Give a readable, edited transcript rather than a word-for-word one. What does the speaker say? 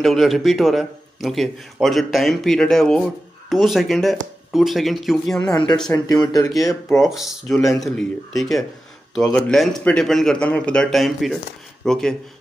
Repeat हो रहा है, ओके। और जो टाइम पीरियड है वो 2 सेकेंड है, 2 सेकेंड क्योंकि हमने 100 सेंटीमीटर के अप्रॉक्स जो लेंथ ली है, ठीक है। तो अगर लेंथ पे डिपेंड करता है हमें पता है time period, okay.